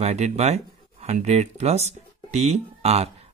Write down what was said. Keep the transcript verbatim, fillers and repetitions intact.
Divided by hundred plus T R.